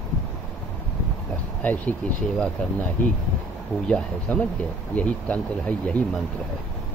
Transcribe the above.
बस ऐसी की सेवा करना ही पूजा है, समझ गए? यही तंत्र है, यही मंत्र है।